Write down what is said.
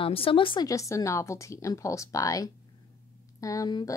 So mostly just a novelty impulse buy. But